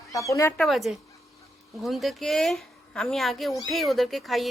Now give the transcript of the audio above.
7:45 বাজে। ঘুম থেকে আমি আগে উঠেই ওদেরকে খাইয়ে।